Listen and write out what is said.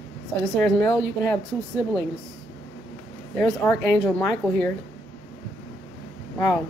Sagittarius male, you can have two siblings. There's Archangel Michael here. Wow.